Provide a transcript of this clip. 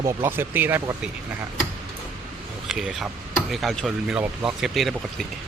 ระบบล็อก safety ได้ปกตินะฮะ โอเคครับในการชนมีระบบล็อก safety ได้ปกติ